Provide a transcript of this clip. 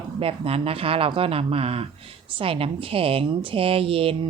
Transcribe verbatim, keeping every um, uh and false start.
แบบนั้นนะคะ เราก็นำมาใส่น้ำแข็งแช่เย็น